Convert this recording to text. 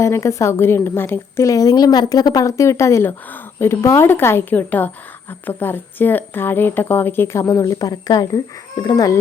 അതിനൊക്കെ സൗകര്യമുണ്ട്. മരത്തിൽ ഏതെങ്കിലും മരത്തിലൊക്കെ പടർത്തി വിട്ടാൽ മതിയല്ലോ, ഒരുപാട് കായ്ക്കും കേട്ടോ. അപ്പോൾ പറിച്ച് താഴെയിട്ട കോവയ്ക്കൊക്കെ അമ്മ നുള്ളി പറക്കാണ്. ഇവിടെ നല്ല.